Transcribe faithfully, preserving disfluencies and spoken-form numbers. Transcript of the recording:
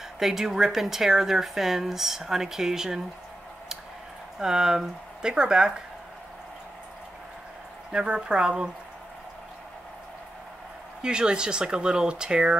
They do rip and tear their fins on occasion. Um, they grow back. Never a problem. Usually it's just like a little tear.